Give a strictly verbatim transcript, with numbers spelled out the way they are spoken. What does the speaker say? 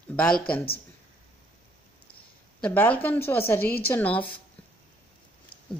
Balkans. The Balkans was a region of